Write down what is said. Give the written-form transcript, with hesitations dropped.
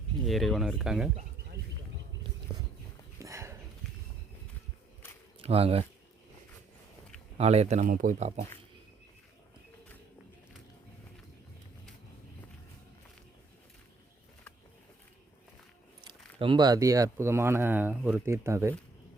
இறைவனும் இருக்காங்க. வாங்க ஆலயத்தை நம்ம போய் பார்ப்போம். ரொம்ப அதிக அற்புதமான ஒரு தீர்த்தம் அது.